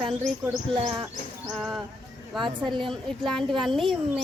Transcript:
తండ్రి కొడుకుల వాత్సల్యం ఇట్లాంటివన్నీ.